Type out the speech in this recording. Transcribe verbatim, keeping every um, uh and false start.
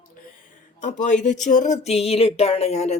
അപ്പോൾ ഇത് ചെറു തീയിലിട്ടാണ് ഞാനത്.